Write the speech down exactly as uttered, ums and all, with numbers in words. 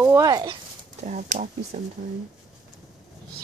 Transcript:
What? To have coffee sometime.